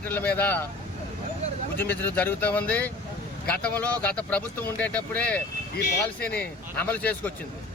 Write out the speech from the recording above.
మీద ఉద్యమించడం జరుగుతూ ఉంది. గతంలో గత ప్రభుత్వం ఉండేటప్పుడే ఈ పాలసీని అమలు చేసుకొచ్చింది.